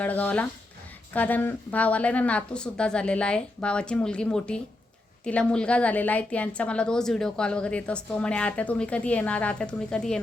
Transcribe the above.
जळगावला, कारण भावाला ना नातूसुद्धा झालेला आहे. भावाची मुलगी मोठी, तिला मुलगा झालेला आहे. त्यांचा मला रोज व्हिडिओ कॉल वगैरे येत असतो. म्हणे, "आत्या तुम्ही कधी येणार? आत्या तुम्ही कधी येणार?"